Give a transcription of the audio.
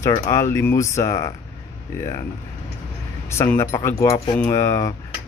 Ali Musa. Yan. Isang napakagwapong